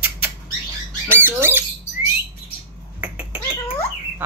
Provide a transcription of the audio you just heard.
Mithu.